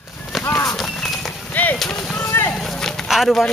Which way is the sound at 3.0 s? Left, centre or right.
Centre.